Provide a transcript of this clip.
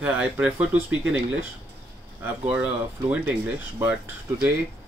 I prefer to speak in English. I've got a fluent English, but today